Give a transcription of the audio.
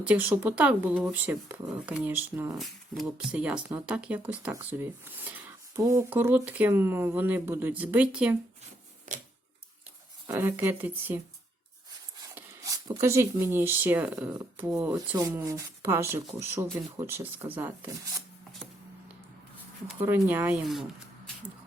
От якщо б отак було, взагалі б, звісно, було б все ясно. А так якось так собі. По коротким вони будуть збиті, ракети ці. Покажіть мені ще по цьому пажику, що він хоче сказати. Охороняємо.